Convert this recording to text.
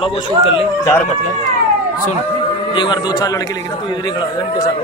थोड़ा बहुत शूट कर ले, ज़्यादा मत कर। सुन, एक बार दो चार लड़के लेके ना तू इधर ही खड़ा हो जा इनके साथ।